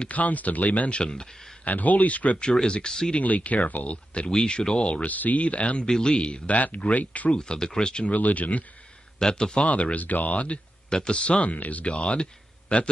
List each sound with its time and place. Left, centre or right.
0.1 s speech: left
1.6 s speech: left
2.6 s speech: left
3.2 s speech: left
4.3 s speech: centre
5.0 s speech: left
5.9 s speech: centre; by 7.3 s left
7.3 s speech: centre
8.0 s speech: left
9.2 s speech: centre
9.7 s speech: left
10.3 s speech: left